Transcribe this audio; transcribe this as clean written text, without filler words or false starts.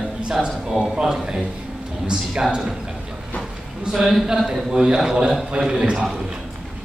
二三十個 project 係同時間進行緊嘅，咁所以一定會有一個咧可以俾你插隊嘅。